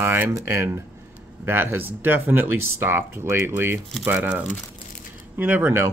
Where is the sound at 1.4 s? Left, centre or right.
Right.